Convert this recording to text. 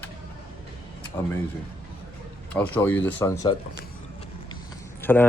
Amazing. I'll show you the sunset. Ta-da!